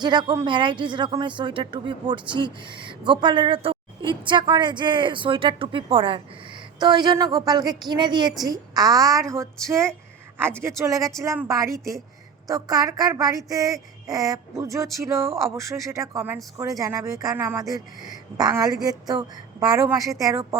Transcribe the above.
যেরকম ভ্যারাইটিস রকমের সোয়েটার টুপি পরছি, গোপালেরও তো ইচ্ছা করে যে সোয়েটার টুপি পরার, তো ওই জন্য গোপালকে কিনে দিয়েছি। আর হচ্ছে আজকে চলে গেছিলাম বাড়িতে। তো কার কার বাড়িতে পুজো ছিল অবশ্যই সেটা কমেন্টস করে জানাবে, কারণ আমাদের বাঙালিদের তো 12 মাসে 13।